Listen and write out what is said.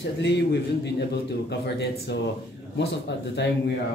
Sadly, we haven't been able to cover that, so most of the time we are